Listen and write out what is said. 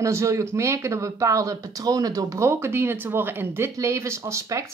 En dan zul je ook merken dat bepaalde patronen doorbroken dienen te worden in dit levensaspect.